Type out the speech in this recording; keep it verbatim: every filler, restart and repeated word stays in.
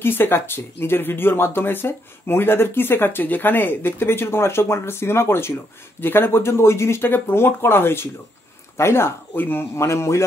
কি শেখাচ্ছে নিজের ভিডিওর মাধ্যমে এসে মহিলাদের কি শেখাচ্ছে? যেখানে দেখতে পেয়েছিল তোমরা অক্ষয় কুমার একটা সিনেমা করেছিল, যেখানে পর্যন্ত ওই জিনিসটাকে প্রমোট করা হয়েছিল, তাই না? ওই মানে মহিলা।